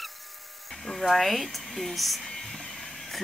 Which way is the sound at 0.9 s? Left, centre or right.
Centre.